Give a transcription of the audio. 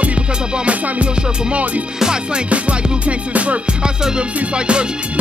Me because I bought my Tommy Hill shirt from Aldi's. I slang kick like Luke Hanks' birth. I serve MCs like Lurch.